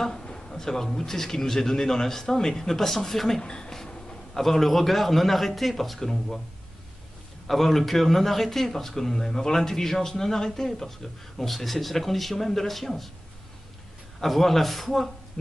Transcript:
Savoir goûter ce qui nous est donné dans l'instant, mais ne pas s'enfermer. Avoir le regard non arrêté par ce que l'on voit. Avoir le cœur non arrêté par ce que l'on aime. Avoir l'intelligence non arrêtée par ce que l'on sait. C'est la condition même de la science. Avoir la foi.